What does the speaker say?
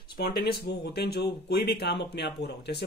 Spontaneous वो होते हैं जो कोई भी काम अपने आप हो रहा हो। जैसे